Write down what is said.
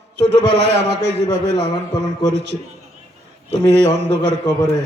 ছোটবেলায় আমাকে যেভাবে লালন পালন করেছে, তুমি এই অন্ধকার কবরে।